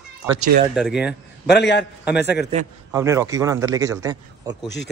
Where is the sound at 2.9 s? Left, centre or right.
Centre.